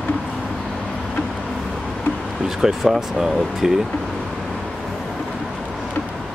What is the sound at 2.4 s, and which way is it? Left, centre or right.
Speech, centre.